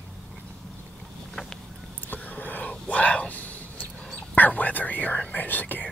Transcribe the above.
Wow, our weather here in Michigan.